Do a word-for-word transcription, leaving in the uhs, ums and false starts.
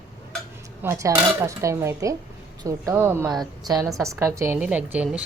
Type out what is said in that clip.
మా channel first time అయితే చూడటం, మా ఛానల్ సబ్స్క్రైబ్ చేయండి, లైక్ చేయండి.